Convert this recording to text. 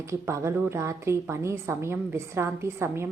పగలు, రాత్రి, పని సమయం, విశ్రాంతి సమయం.